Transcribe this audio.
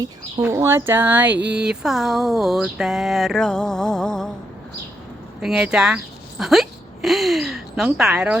หัวใจ เฝ้าแต่รอ เป็นไงจ๊ะเฮ้ย น้องต่ายเรา